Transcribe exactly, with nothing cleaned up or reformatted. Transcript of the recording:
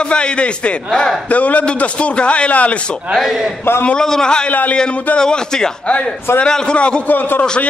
Faa'iidaysteen. Dowladdu dastuurka ha ilaaliso, maamuladuna ha ilaaliyeen muddada wakhtiga, federaalkuna ha ku koontarosho.